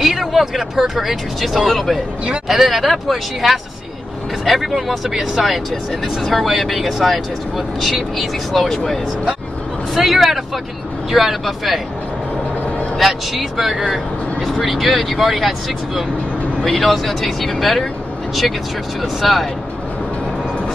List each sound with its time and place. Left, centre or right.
0.2 s a sound: centre
0.6 s speech: centre
12.9 s speech: centre
16.6 s speech: centre
18.9 s speech: centre